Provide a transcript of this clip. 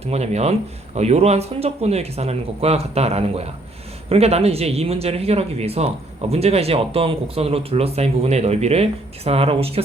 거냐면 이러한 선적분을 계산하는 것과 같다라는 거야. 그러니까 나는 이제 이 문제를 해결하기 위해서 문제가 이제 어떤 곡선으로 둘러싸인 부분의 넓이를 계산하라고 시켰.